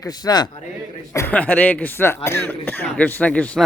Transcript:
Krishna Hare Krishna Krishna Krishna.